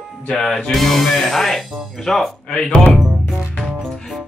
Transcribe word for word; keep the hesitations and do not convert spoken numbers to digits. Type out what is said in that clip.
じゃあじゅうに問目。はい、行きましょう。はい、ドン。